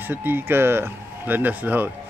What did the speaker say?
是第一个人的时候。